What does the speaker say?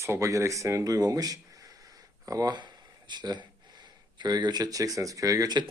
Soba gereksinimi duymamış. Ama işte köye göç edeceksiniz. Köye göç.